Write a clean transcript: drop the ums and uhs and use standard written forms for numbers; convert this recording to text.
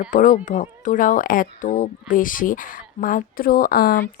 তারপরেও ভক্তরাও এত বেশি, মাত্র।